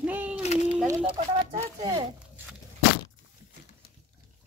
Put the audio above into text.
দাদু, তোর কটা বাচ্চা আছে?